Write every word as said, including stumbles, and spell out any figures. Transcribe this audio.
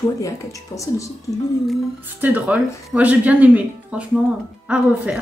Toi Léa, qu'as-tu pensé de cette vidéo? C'était drôle. Moi j'ai bien aimé, franchement, à refaire.